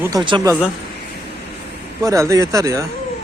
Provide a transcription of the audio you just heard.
Bunu takacağım birazdan. Bu herhalde yeter ya.